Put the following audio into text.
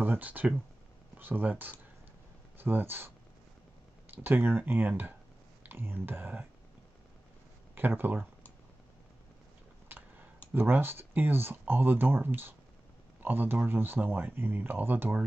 That's two. So that's Tigger and Caterpillar. The rest is all the dwarves. All the dwarves in Snow White. You need all the dwarves.